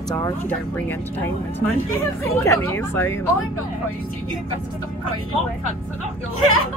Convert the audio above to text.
Are if you don't bring entertainment. And I didn't bring any, so you know. I'm not crazy. You better stop crazy. Cancer, not yours.